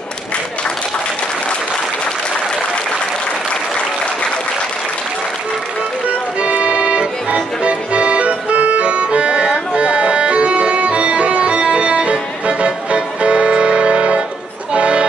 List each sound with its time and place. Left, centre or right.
6.4 s music: right
7.6 s accordion: right
9.8 s music: right